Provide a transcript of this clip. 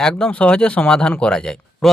একদম সহজে সমাধান করা যায়।